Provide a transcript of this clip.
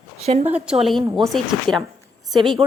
செண்பகச்சோலையின் ஓசை சித்திரம். செவிகொடு.